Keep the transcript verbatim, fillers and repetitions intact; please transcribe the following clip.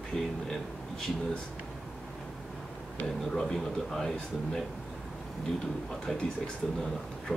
Pain and itchiness and the rubbing of the eyes, the neck, due to otitis externa.